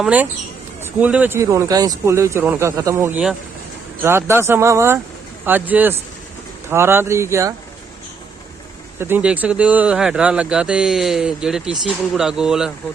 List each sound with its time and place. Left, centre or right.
0.0 s speech: centre
9.0 s speech: centre